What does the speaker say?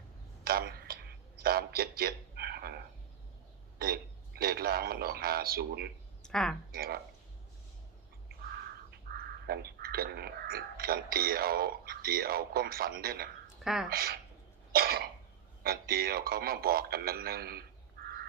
377 เลขล่างมันออก 50 ค่ะ นี่ละ กันตีเอาความฝันเด้อน่ะ ค่ะ กันตีเอาเขามาบอกกันมัน